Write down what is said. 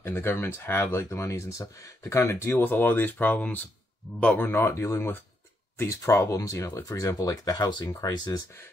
And the governments have like the monies and stuff to kind of deal with a lot of these problems, but we're not dealing with these problems, you know, like for example, like the housing crisis.